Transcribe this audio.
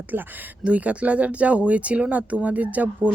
কাতলা। দই কাতলাটার যা হয়েছিল না, তোমাদের যা বল।